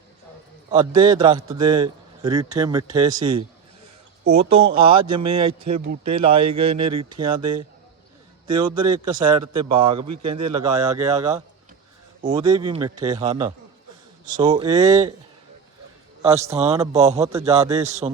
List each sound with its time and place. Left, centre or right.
0.7 s speech: centre
8.4 s a man's voice: right
11.2 s speech: centre
16.2 s a man's voice: centre